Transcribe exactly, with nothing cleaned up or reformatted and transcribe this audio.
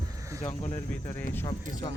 জঙ্গলের ভিতরে সব কিছু।